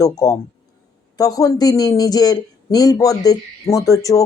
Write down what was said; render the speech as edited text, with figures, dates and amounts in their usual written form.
কম। তখন তিনি নিজের নীলপদ্মের মতো চোখ।